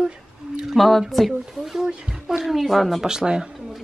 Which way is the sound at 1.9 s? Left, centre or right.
Centre.